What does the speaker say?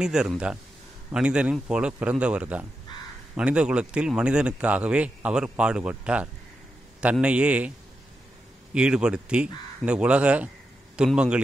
மனிதர்தான், மனிதனின் போல பிறந்தவர்தான். மனித குலத்தில் மனிதனுக்காகவே அவர் பாடுபட்டார். தன்னையே ஈடுபடுத்தி இந்த உலக துன்பங்கள்.